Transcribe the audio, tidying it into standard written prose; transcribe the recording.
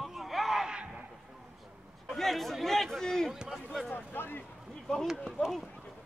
Jedź, jedź!